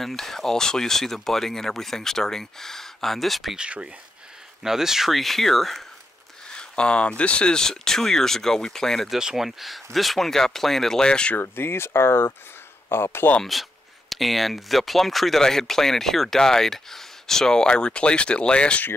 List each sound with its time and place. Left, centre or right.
0.0 s speech: centre
3.5 s speech: centre
6.5 s speech: centre
11.3 s speech: left
13.4 s speech: centre